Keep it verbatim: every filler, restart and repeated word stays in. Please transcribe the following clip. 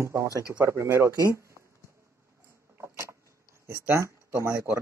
Vamos a enchufar primero aquí. Está, toma de corriente.